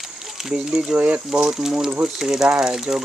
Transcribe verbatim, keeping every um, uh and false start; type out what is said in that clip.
बिजली जो एक बहुत मूलभूत सुविधा है जो।